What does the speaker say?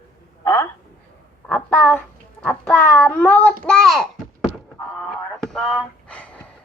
어? 아빠 안 먹었대. 아, 알았어.